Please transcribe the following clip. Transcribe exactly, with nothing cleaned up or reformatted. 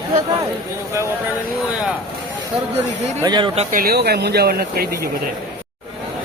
Surgery કરી. હજારો ટકે લેવો, કઈ મુંજાવા નથી, કહી દીધું બધે.